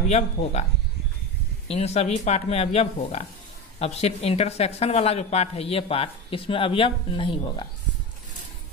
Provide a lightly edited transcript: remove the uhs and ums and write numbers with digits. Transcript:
अवयव होगा, इन सभी पार्ट में अवयव होगा। अब सिर्फ इंटरसेक्शन वाला जो पार्ट है ये पार्ट, इसमें अवयव नहीं होगा।